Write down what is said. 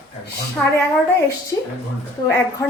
11:30টায় এসছি, তো 1 ঘন্টা।